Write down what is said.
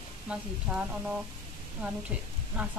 Mas Zidan ono nganu Dek.